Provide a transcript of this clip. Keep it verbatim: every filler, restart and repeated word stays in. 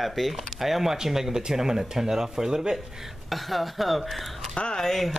Happy. I am watching Megan Batoon. I'm gonna turn that off for a little bit. Um, I